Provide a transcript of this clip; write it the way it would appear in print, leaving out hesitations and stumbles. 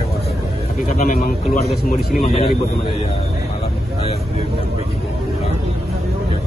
Tapi karena memang keluarga semua di sini makanya dibuat kembali. Ya, malam saya sendiri dampingi pulang.